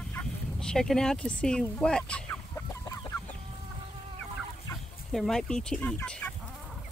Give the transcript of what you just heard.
Checking out to see what there might be to eat.